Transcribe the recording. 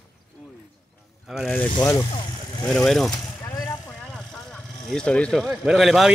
Hágale, hágale, cójalo. Bueno, bueno. Ya lo voy a poner a la sala. Listo, listo. Bueno, que le va bien.